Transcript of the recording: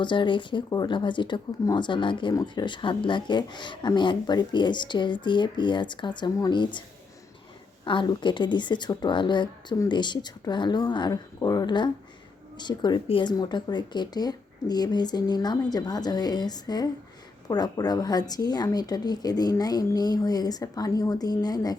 রোজা রেখে করলা ভাজিটা খুব মজা লাগে, মুখেরও স্বাদ লাগে। আমি একবারে পেঁয়াজ টেয়াজ দিয়ে পেঁয়াজ, কাঁচামরিচ, আলু কেটে দিছি, ছোটো আলু, একদম দেশি ছোটো আলু আর করলা বেশি করে পেঁয়াজ মোটা করে কেটে দিয়ে ভেজে নিলাম। এই যে ভাজা হয়ে গেছে, পোড়া পোড়া ভাজি। আমি এটা ঢেকে দিই নাই, এমনিই হয়ে গেছে, পানিও দিই নাই।